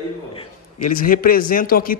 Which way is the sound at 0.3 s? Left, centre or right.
Left.